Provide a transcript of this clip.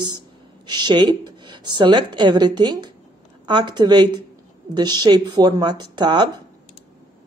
Shape, select everything, activate the Shape Format tab.